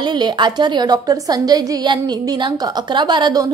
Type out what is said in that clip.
आलेले आचार्य डॉक्टर संजयजी यांनी दिनांक 11/12.